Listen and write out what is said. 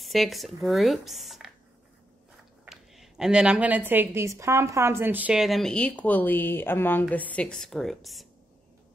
6 groups. And then I'm going to take these pom-poms and share them equally among the 6 groups.